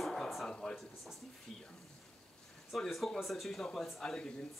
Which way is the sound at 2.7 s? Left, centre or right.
Centre.